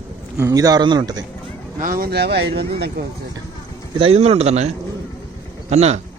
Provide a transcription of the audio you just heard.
ఇది 600 ఉంటుంది. 450, 500 తక్కువ సార్. ఇది 500 ఉంటుంది అన్న. అన్న.